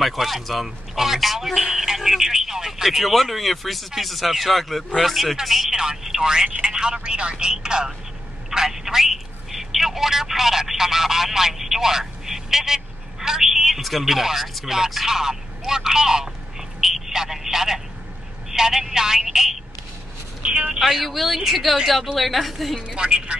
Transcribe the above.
My questions on this. If you're wondering if Reese's Pieces have chocolate, press 6. Information on storage and how to read our date codes, press 3. To order products from our online store, visit It's gonna be next. It's gonna be next. Or call 877-798-22. Are you willing to go double or nothing?